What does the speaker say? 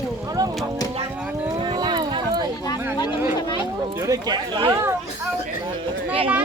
เอาลงลง เดี๋ยวได้แกะเลย แกะ